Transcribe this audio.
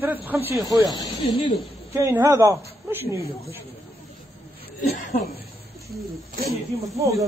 ب 50 خويا. كاين هذا مش نيلو، مش نيلو. كاين في مطلوب.